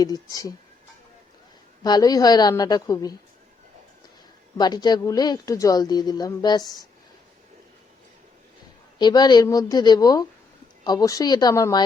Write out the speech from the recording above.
দিচ্ছি। ভালোই হয় রান্নাটা খুবই। বাটিটা গুলে একটু জল দিয়ে দিলাম, ব্যাস। এবার এর মধ্যে দেব, অবশ্যই এটা আমার মায়ের।